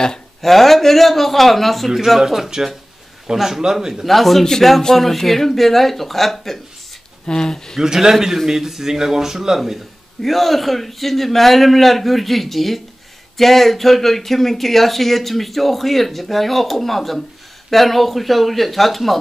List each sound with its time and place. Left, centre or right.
0.4 s speech: centre
2.0 s speech: centre
4.0 s speech: centre
7.2 s speech: left
7.8 s speech: centre
10.2 s speech: centre